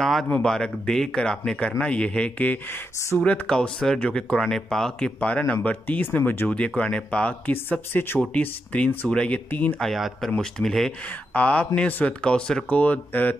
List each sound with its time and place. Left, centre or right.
0.0 s a sound: centre
0.4 s speech: centre; by 2.6 s left
3.4 s speech: centre
5.0 s speech: left
6.5 s speech: left
7.9 s speech: left
8.4 s speech: left
9.1 s speech: centre
9.5 s speech: left
9.8 s speech: centre
11.3 s speech: left
12.6 s speech: left